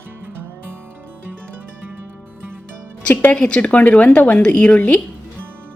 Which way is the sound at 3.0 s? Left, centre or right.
Left.